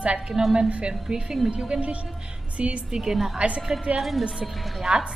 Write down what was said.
Zeit genommen für ein Briefing mit Jugendlichen. Sie ist die Generalsekretärin des Sekretariats.